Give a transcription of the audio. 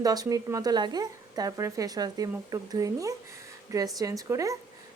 10 minute মতো লাগে। তারপরে ফেস ওয়াশ দিয়ে মুখ টুক ধুয়ে নিয়ে ড্রেস চেঞ্জ করে।